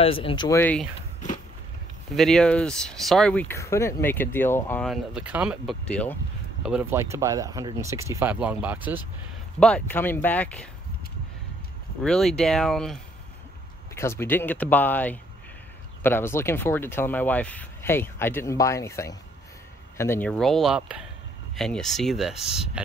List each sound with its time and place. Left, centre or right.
0.0 s speech: left
2.1 s speech: centre
5.9 s speech: centre
6.6 s speech: centre
9.6 s speech: centre
12.0 s speech: centre